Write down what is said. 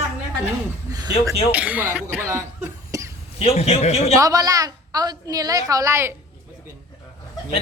คิ้วคิ้ว มึงมาล้างกูกับมาล้าง คิ้วคิ้วคิ้ว บ่ล้าง เอานี่เลยเขาไล่ มันจะเป็น